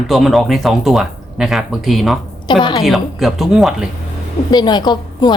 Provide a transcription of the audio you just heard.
ตัวมันออกใน 2 ตัวนะครับ บางทีเนาะ แต่ว่า ไม่บางทีหรอกเกือบทุกงวดเลย ได้หน่อยก็งวด